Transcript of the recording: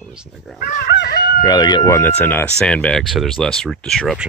In the ground. I'd rather get one that's in a sandbag so there's less root disruption.